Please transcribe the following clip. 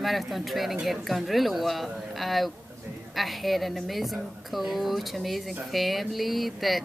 Marathon training had gone really well. I had an amazing coach, amazing family that